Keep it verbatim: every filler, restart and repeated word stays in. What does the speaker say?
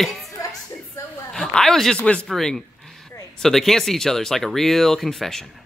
Takes directions so well. I was just whispering. Great. So they can't see each other. It's like a real confession.